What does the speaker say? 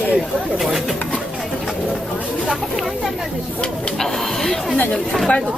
맨날 여기 닭발도.